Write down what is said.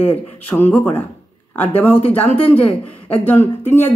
সঙ্গ করা। আর দেবাহুতি জানতেন যে তিনি।